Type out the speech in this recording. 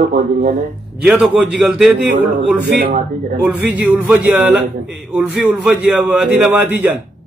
Tokko wajjin galee. Ji'a tokko hojii galteeti ulfi ulfa ji'a baatii lamaatii jaan.